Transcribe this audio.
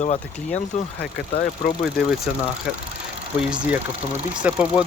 Давати клієнту, хай катає, пробує, дивиться на поїзді, як автомобіль себе поводить.